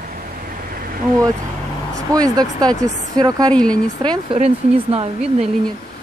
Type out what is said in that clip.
Вот. С поезда, кстати, с Феррокариле, не с Ренфи. Ренфи не знаю, видно или нет.